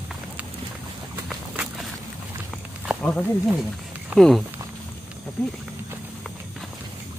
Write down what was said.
Lokasi di sini, Bang. Tapi.